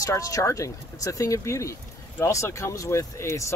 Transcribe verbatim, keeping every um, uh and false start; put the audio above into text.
Starts charging. It's a thing of beauty. It also comes with a